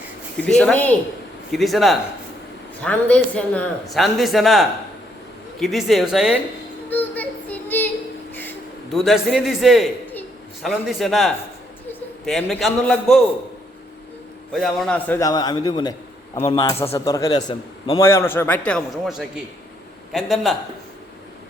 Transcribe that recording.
কি দিছে না? কি দিছে না? সান দিছে না। সান দিছে না? কি দিছে হুসাইন? দুধ আর চিনি দিছে, সালন দিছে না? তো এমনি কান্দন লাগবো? ওই যে আমার না আছে, ওই যে আমি দিব না, আমার মাছ আছে, তরকারি আছে। মামা, আমরা সবাই বাইরটা খাবো, সমস্যা কি? কান্দেন না।